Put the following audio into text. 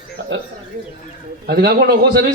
అది కాకుండా ఒక్కో సర్వీస్.